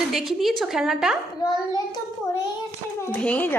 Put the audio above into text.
দেখিয়ে দিয়েছো খেলনাটা? তো পড়ে গেছে, ভেঙে।